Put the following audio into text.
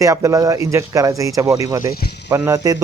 ते आपल्याला इंजेक्ट करायचं हिच्या बॉडीमध्ये, पण ते.